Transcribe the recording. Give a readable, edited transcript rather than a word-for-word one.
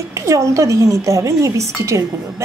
একটু জল তো দিয়ে নিতে হবে, নিয়ে বিস্কিটের গুঁড়ো।